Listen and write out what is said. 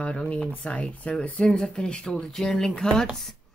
On the inside. So as soon as I finished all the journaling cards,